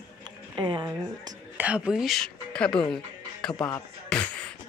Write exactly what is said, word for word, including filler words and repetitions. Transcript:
And kaboosh, kaboom, kebab.